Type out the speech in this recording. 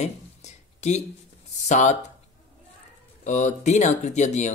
कि 7 तीन आकृतियां दी।